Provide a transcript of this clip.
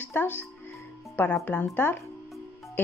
Para plantar.